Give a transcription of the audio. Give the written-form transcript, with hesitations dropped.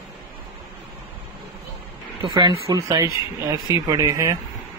तो friends full size ऐसे ही पड़े हैं।